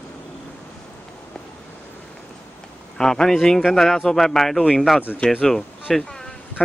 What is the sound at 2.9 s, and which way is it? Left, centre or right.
Speech, centre.